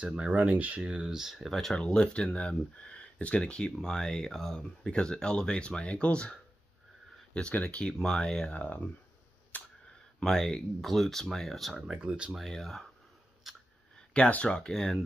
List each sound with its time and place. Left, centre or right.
0.0 s speech: centre
7.3 s speech: centre
8.5 s speech: left
9.5 s a sound: left
10.2 s speech: centre
11.7 s speech: centre
12.3 s speech: centre
14.1 s speech: centre